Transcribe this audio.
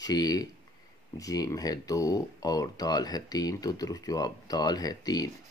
6, gym है 2 और दाल है 3। तो दुरुस्त जवाब दाल है 3।